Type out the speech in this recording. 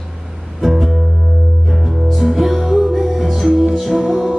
두려움에 지쳐.